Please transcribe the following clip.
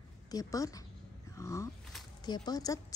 Tia pớt này. Đó, tia pớt rất.